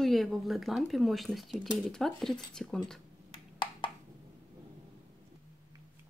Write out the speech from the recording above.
Я его в LED-лампе мощностью 9 Вт 30 секунд.